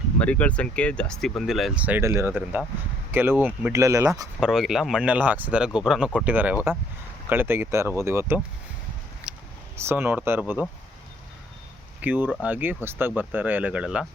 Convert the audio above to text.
ಮರಿಗಳ ಸಂಖ್ಯೆ ಜಾಸ್ತಿ ಬಂದಿಲ್ಲ ಇಲ್ಲಿ ಸೈಡಲ್ಲಿ ಇರೋದ್ರಿಂದ. ಕೆಲವು ಮಿಡ್ಲಲ್ಲೆಲ್ಲ ಪರವಾಗಿಲ್ಲ, ಮಣ್ಣೆಲ್ಲ ಹಾಕ್ಸಿದ್ದಾರೆ, ಗೊಬ್ಬರನೂ ಕೊಟ್ಟಿದ್ದಾರೆ. ಇವಾಗ ಕಳೆ ತೆಗಿತಾ ಇರ್ಬೋದು ಇವತ್ತು. ಸೊ ನೋಡ್ತಾ ಇರ್ಬೋದು, ಕ್ಯೂರ್ ಆಗಿ ಹೊಸದಾಗಿ ಬರ್ತಾ ಇರೋ ಎಲೆಗಳೆಲ್ಲ.